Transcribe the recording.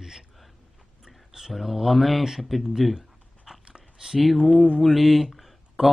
Selon Romains chapitre 2. Si vous voulez.